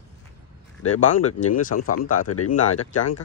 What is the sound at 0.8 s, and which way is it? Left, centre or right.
Speech, left.